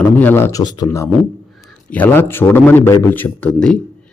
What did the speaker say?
మనం ఎలా చూస్తున్నాము, ఎలా చూడమని బైబిల్ చెప్తుంది.